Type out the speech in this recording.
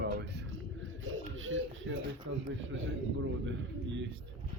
Ще десь там десь щось броди є.